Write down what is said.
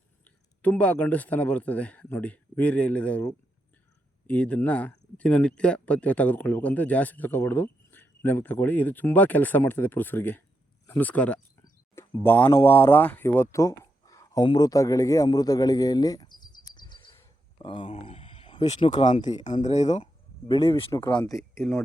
ತುಂಬ ಗಂಡಸ್ತನ ಬರ್ತದೆ ನೋಡಿ. ವೀರ್ಯ ಇಲ್ಲದವರು ಇದನ್ನು ದಿನನಿತ್ಯ ಪಥ್ಯ ತೆಗೆದುಕೊಳ್ಬೇಕು ಅಂತ, ಜಾಸ್ತಿ ತಗೋಬಾರ್ದು, ನಮಗೆ ತಗೊಳ್ಳಿ. ಇದು ತುಂಬ ಕೆಲಸ ಮಾಡ್ತದೆ ಪುರುಷರಿಗೆ. ನಮಸ್ಕಾರ. ಭಾನುವಾರ ಇವತ್ತು ಅಮೃತ ಗಳಿಗೆ, ಅಮೃತ ಗಳಿಗೆಯಲ್ಲಿ ವಿಷ್ಣು ಕ್ರಾಂತಿ, ಅಂದರೆ ಇದು ಬಿಳಿ ವಿಷ್ಣು ಕ್ರಾಂತಿ. ಇಲ್ಲಿ ನೋಡಿ.